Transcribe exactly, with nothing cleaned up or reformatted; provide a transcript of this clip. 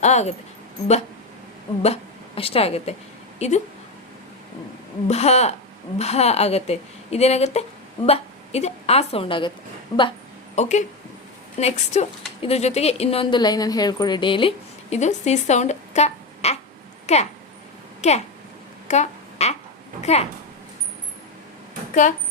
ಆಗುತ್ತೆ. ಬ ಬ ಅಷ್ಟೇ ಆಗುತ್ತೆ. ಇದು ಭ ಭ ಆಗುತ್ತೆ. ಇದೇನಾಗುತ್ತೆ? ಬ. ಇದು ಆ ಸೌಂಡ್ ಆಗುತ್ತೆ, ಬ. ಓಕೆ, ನೆಕ್ಸ್ಟು ಇದ್ರ ಜೊತೆಗೆ ಇನ್ನೊಂದು ಲೈನನ್ನು ಹೇಳ್ಕೊಡಿ ಡೈಲಿ. ಇದು ಸಿ ಸೌಂಡ್. ಕ ಅ ಕ ಕ ಕ ಅ ಕ ಕ.